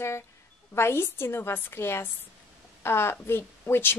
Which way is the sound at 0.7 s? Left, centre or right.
Left.